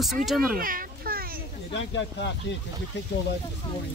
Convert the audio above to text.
Switch അറിയോ? Yeah, don't go past here because we picked all those this morning.